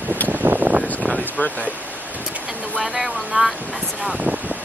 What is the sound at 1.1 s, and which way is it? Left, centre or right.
Boat, left.